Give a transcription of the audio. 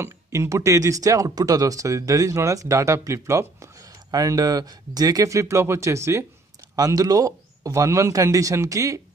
Input ఏది ఇస్తే output అది వస్తుంది. That is known as data flip flop. And JK flip flop వచ్చేసి అందులో 1 1 కండిషన్కి.